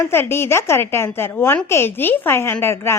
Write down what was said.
Answer D the correct answer, 1 kg 500 gram.